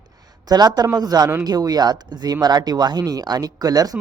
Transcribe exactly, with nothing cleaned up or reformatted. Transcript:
चला तर मग जाणून घेऊयात झी मराठी वाहिनी आणि कलर्स.